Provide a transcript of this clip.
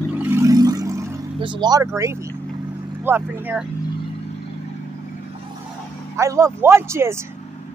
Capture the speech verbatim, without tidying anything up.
There's a lot of gravy left in here. I love lunches.